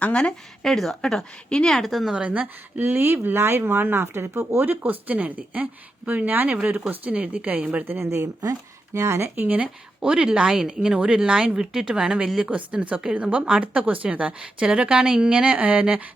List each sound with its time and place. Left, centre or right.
0.0 s a woman's voice: left
1.8 s speech: centre
2.1 s speech: right
2.8 s speech: right
4.6 s a woman's voice: right
7.9 s speech: right
8.9 s speech: right
9.6 s a woman's voice: right